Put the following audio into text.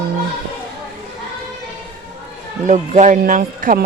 Lugar ng.